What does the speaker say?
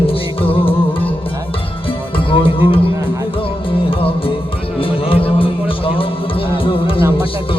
তো গোধূলির রঙে হবে বিধরণী স্বপ্নের। নাম্বারটা।